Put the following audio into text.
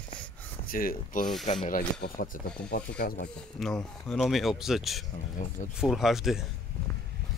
Ce, pe camera de pe față, tot în 4K îți bag? Nu, în 1080. Full HD.